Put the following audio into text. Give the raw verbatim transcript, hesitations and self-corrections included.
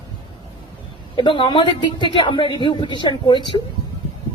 এবং আমাদের দিক থেকে আমরা রিভিউ পিটিশন করেছি।